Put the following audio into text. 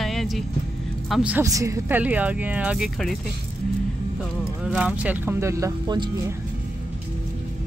आए हैं जी, हम सबसे पहले आ गए हैं, आगे खड़े थे तो आराम से अल्हम्दुलिल्लाह पहुंच गए हैं।